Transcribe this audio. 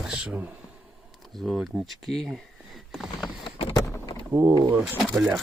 Що, золотнички. О, бляха.